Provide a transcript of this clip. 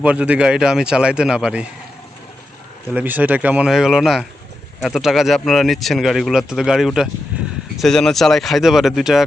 পর যদি গাড়িটা আমি চালাইতে না পারি, তাহলে বিষয়টা কেমন হয়ে গেল না? এত টাকা যে আপনারা নিচ্ছেন গাড়িগুলোর, তো গাড়িটা সে যেন চালাই খাইতে পারে, 2 টাকা।